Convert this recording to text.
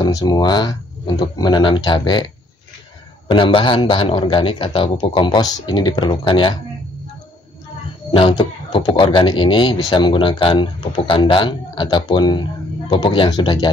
Teman semua, untuk menanam cabai, penambahan bahan organik atau pupuk kompos ini diperlukan ya. Nah, untuk pupuk organik ini bisa menggunakan pupuk kandang ataupun pupuk yang sudah jadi.